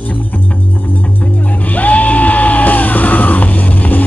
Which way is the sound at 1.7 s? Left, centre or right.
Left.